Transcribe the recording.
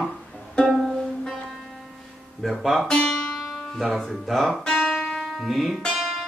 بیا پا، دا غسې دا، نی۔